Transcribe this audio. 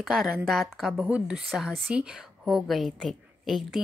कारण दांत का बहुत दुस्साहसी हो गए थे। एक दिन।